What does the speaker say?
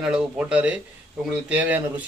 அளவு போட்டார் உங்களுக்கு தேவையான ருசி.